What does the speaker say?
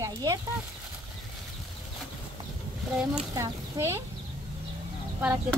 Galletas. Traemos café para que